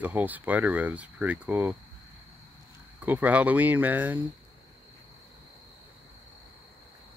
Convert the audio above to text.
The whole spider web's pretty cool. Cool for Halloween, man.